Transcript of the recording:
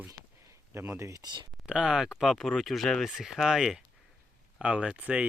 Йдемо дивитися. Так, папороть уже висихає, але цей.